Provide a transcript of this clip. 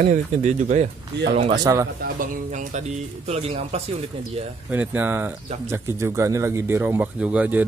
Ini unitnya dia juga ya? Iya, kalau nggak salah. Kata abang yang tadi itu lagi ngamplas sih unitnya dia. Unitnya Jaki juga, ini lagi dirombak juga.